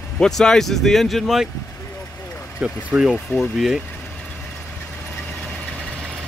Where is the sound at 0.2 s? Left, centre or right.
Centre.